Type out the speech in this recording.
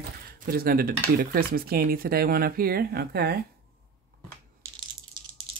We're just going to do the Christmas candy today one up here. Okay.